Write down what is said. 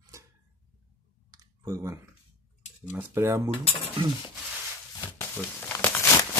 Pues bueno, sin más preámbulo, pues.